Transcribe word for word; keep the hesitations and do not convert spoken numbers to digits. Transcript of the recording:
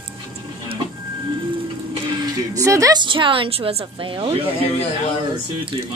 So this challenge was a fail. Yeah, it really was.